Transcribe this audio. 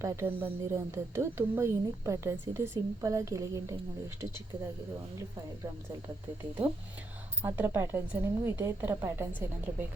Pattern ಬಂದಿರೋವಂಥದ್ದು ತುಂಬ unique patterns ಇದು. ಸಿಂಪಲಾಗಿ ಎಲಿಗೆಂಟಾಗಿ ನೋಡಿ ಎಷ್ಟು ಚಿಕ್ಕದಾಗಿದೆ. ಓನ್ಲಿ 5 ಗ್ರಾಮ್ಸಲ್ಲಿ ಬರ್ತೈತೆ ಇದು. ಆ ಥರ ಪ್ಯಾಟರ್ನ್ಸ್. ನಿಮಗೂ ಇದೇ ಥರ ಪ್ಯಾಟರ್ನ್ಸ್ ಏನಾದರೂ ಬೇಕಾ?